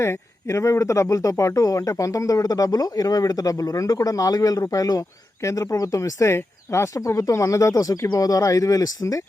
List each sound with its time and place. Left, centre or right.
0.0 s speech: left